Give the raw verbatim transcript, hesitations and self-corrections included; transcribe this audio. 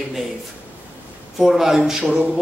Név formájú sorokból.